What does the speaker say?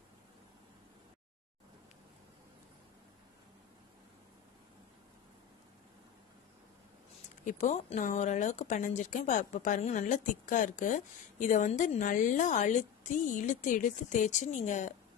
இப்போது நான் ஓரளவுக்கு பிணைஞ்சிருக்கேன். இப்போ பாருங்கள், நல்லா திக்காக இருக்குது. இதை வந்து நல்லா அழுத்தி இழுத்து இழுத்து தேய்ச்சி நீங்கள்